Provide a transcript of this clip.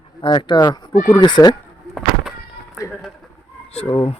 একটা পুকুর গেছে। সো।